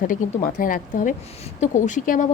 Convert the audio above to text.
কিন্তু মাথায় রাখতে হবে। তো কৌশিকী।